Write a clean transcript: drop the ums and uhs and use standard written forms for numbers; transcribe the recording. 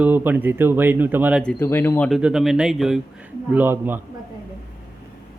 પણ જીતુભાઈનું, તમારા જીતુભાઈનું મોઢું તો તમે નહીં જોયું બ્લોગમાં. બતાવી દો.